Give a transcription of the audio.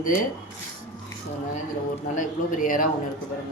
வந்து இதில் ஒரு நல்லா இவ்வளோ பெரிய எறா ஒன்று இருக்குது பாருங்கள்.